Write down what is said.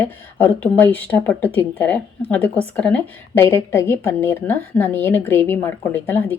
ಅವರು ತುಂಬ ಇಷ್ಟಪಟ್ಟು ತಿಂತಾರೆ. ಅದಕ್ಕೋಸ್ಕರನೇ ಡೈರೆಕ್ಟಾಗಿ ಪನ್ನೀರನ್ನ ನಾನು ಏನು ಗ್ರೇವಿ ಮಾಡ್ಕೊಂಡಿದ್ನಲ್ಲ ಅದಕ್ಕೆ.